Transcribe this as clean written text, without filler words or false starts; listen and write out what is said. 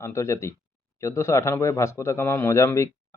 আন্তর্জাতিক। 1498 Vasco da Gama Mozambique.